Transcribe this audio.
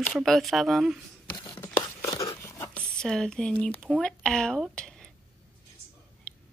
For both of them. So then you pull it out.